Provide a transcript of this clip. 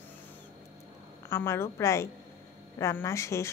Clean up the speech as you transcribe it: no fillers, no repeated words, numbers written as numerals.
আমারও প্রায় রান্না শেষ।